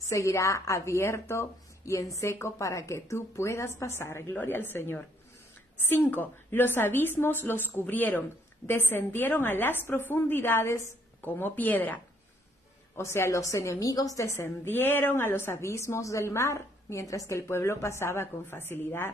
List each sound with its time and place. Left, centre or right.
0.1 s a woman's voice: left
12.9 s a woman's voice: left